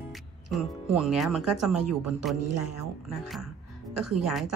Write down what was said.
ห่วงเนี้ยมันก็จะมาอยู่บนตัวนี้แล้วนะคะ ก็คือย้าย